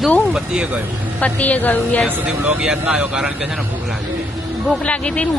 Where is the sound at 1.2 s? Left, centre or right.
Left.